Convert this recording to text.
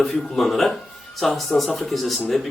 Kullanarak hastanın safra kesesinde bir